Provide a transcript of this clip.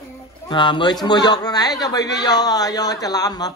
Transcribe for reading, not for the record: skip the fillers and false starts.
មើលឈ្មោះយកខ្លួនឯងចុះបើវាយកច្រឡំហ៎។